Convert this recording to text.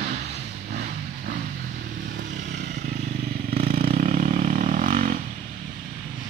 (no speech)